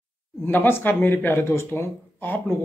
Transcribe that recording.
नमस्कार मेरे प्यारे दोस्तों, आप लोगों।